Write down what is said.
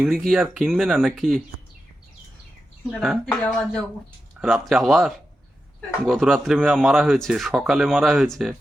চিংড়ি কি আর কিনবে না নাকি? রাত্রে আবার যাবো। রাত্রে আবার? গত রাত্রে মারা হয়েছে, সকালে মারা হয়েছে।